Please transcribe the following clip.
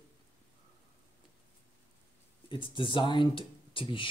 It's designed to be